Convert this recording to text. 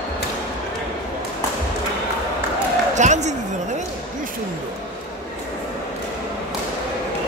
চান্সই দিত না, কি সুন্দর।